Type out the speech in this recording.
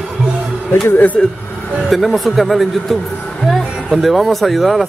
Tenemos un canal en YouTube donde vamos a ayudar a las